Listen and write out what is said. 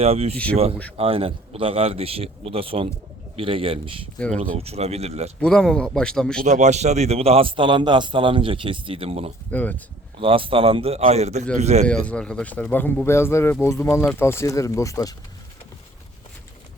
Bir üst yuva. Dişi bu kuş. Aynen. Bu da kardeşi. Bu da son bire gelmiş. Evet. Bunu da uçurabilirler. Bu da mı başlamış? Bu da başladıydı. Bu da hastalandı. Hastalanınca kestiydim bunu. Evet. Bu da hastalandı. Ayırdık. Güzel bir düzeldi. beyaz arkadaşlar. Bakın bu beyazları bozdumanlar tavsiye ederim dostlar.